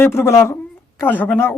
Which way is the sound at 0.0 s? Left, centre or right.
Left.